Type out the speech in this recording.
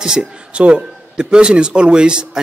So the person is always.